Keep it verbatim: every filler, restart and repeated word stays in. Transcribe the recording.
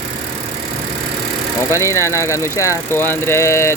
O kanina nag ano siya, two hundred.